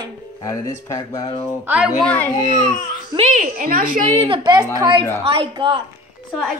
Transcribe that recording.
Out of this pack battle, the winner is me, and I'll show you the best cards I got. So I